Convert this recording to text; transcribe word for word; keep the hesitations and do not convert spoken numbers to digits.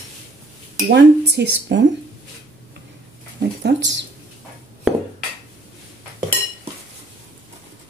One teaspoon, like that.